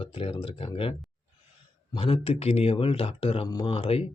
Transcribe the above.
இறந்திருக்காங்க. மனத்துக்கினியவள் doctor அம்மா அறை.